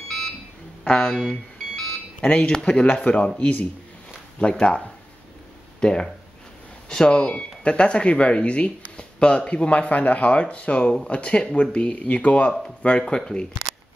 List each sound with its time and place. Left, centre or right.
0.8 s speech: centre
1.1 s a sound: centre
2.5 s speech: centre
4.4 s speech: left